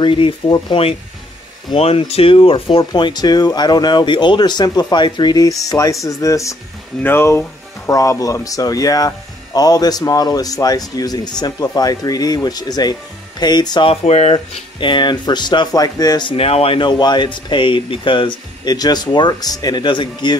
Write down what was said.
3D 4.12 or 4.2, I don't know. The older Simplify3D slices this no problem. So yeah, all this model is sliced using Simplify3D, which is a paid software. And for stuff like this, now I know why it's paid, because it just works and it doesn't give